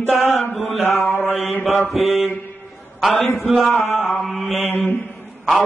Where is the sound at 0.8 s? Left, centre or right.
Left.